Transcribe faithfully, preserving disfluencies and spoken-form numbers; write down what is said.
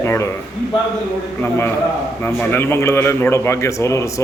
ನೋಡು. ಈ ಭಾಗದಲ್ಲಿ ನೋಡಿ. ನಮ್ಮ ನಮ್ಮ ನೆಲಮಂಗಲದಲ್ಲೇ ನೋಡೋ ಭಾಗ್ಯ ಸೋಲೂರು.